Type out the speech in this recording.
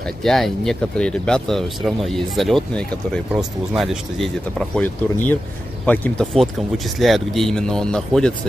Хотя некоторые ребята все равно есть залетные, которые просто узнали, что здесь где-то проходит турнир, по каким-то фоткам вычисляют, где именно он находится.